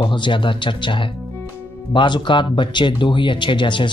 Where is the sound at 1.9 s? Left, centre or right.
Left.